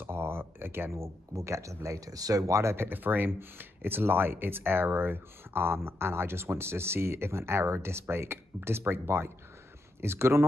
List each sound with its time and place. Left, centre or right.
0.0 s speech: right